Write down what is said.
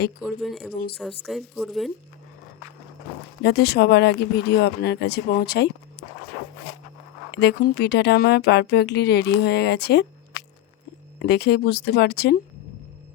Like করবেন এবং subscribe করবেন, যাতে সবার আগে ভিডিও আপনার কাছে পৌঁছায়। দেখুন, পিঠাটা আমার পারফেক্টলি রেডি হয়ে গেছে, দেখেই বুঝতে পারছেন।